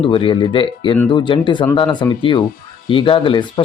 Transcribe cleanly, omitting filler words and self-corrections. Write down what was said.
ಮುಂದುವರಿಯಲಿದೆ ಎಂದು ಜಂಟಿ ಸಂಧಾನ ಸಮಿತಿಯು ಈಗಾಗಲೇ.